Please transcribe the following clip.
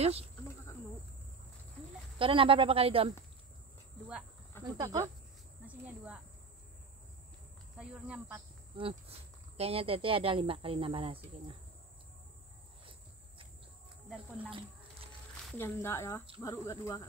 Emang kakak mau? Kau udah nambah berapa kali, Dom? 2. Mantap kok. Nasinya 2. Sayurnya 4. Kayaknya Tete ada 5 kali nambah nasi kayaknya. Darko 6. Ya enggak ya, baru 2.